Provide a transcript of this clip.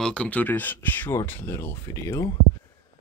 Welcome to this short little video.